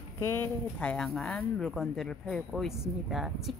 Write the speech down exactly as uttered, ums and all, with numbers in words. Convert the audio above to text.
이렇게 다양한 물건들을 팔고 있습니다.